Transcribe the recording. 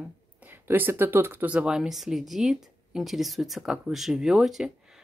То есть это тот, кто за вами следит, интересуется, как вы живете.